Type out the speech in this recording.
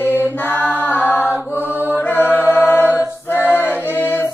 Inaugurăț.